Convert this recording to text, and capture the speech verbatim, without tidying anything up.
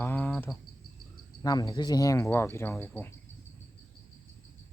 โธ่ น้ำนี่คือสิแห้งบ่ว่าพี่น้องเอ้ยพู